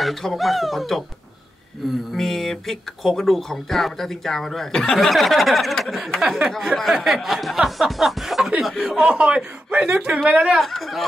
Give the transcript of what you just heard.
ชอบมากๆคือตอนจบ มีพี่โครงกระดูกของจ้ามาจ้าทิ้งจามาด้วย ชอบมาก โอ้ยไม่นึกถึงเลยนะเนี่ย